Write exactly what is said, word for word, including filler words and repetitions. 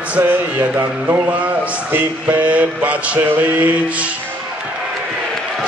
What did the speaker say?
jedan nula, Stipe Bačelić.